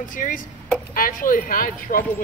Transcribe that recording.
Series actually had trouble.